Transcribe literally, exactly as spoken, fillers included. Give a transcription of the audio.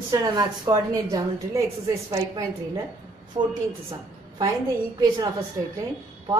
Maths coordinate ஜாமெட்ரியில் exercise five point த்ரீல fourteenth sum. Find the equation of a straight line.